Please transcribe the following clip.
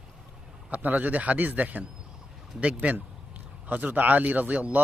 আপনারা যদি হাদিস দেখেন, দেখবেন হযরত আলী রাদিয়াল্লাহু।